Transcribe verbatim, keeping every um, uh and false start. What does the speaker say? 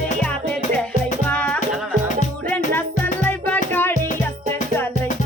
আরে দেখাইবা, দূরে না চালাইবা গাড়ি, আস্তে চালাইবা।